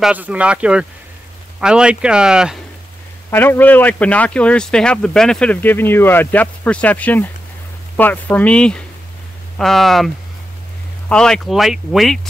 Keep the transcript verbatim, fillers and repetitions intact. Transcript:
About this monocular, I like, uh, I don't really like binoculars. They have the benefit of giving you uh, depth perception, but for me, um, I like lightweight.